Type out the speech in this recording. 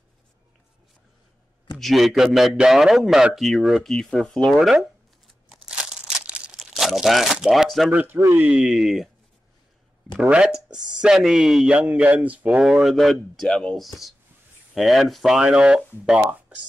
Jacob MacDonald, marquee rookie for Florida. Final pack, box number 3. Brett Seney, Young Guns for the Devils. And final box.